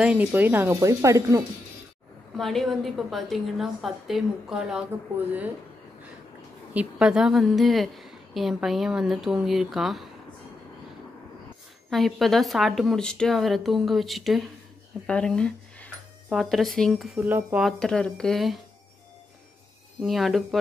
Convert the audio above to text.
இனி போய் நாங்கள் போய் படுக்கணும். மணி வந்து இப்போ பார்த்தீங்கன்னா 10:45 ஆக போகுது. இப்போ தான் வந்து என் பையன் வந்து தூங்கியிருக்கான். நான் இப்போ தான் சாப்பிட்டு முடிச்சுட்டு அவரை தூங்க வச்சுட்டு பாருங்கள், பாத்திரம் சிங்க் ஃபுல்லாக பாத்திரம் இருக்குது. நீ அடுப்பு.